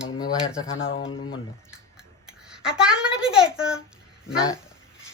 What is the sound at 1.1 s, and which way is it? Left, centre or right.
Speech, centre.